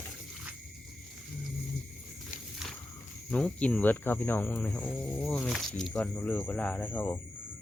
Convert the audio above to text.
หนูกินเวิร์ดครับพี่น้องมึงเนี่ยโอ้ไม่ขี่ก้อนเรือเวลาแล้วครับผม